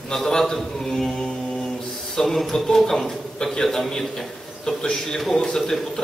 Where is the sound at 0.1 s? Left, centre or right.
Centre.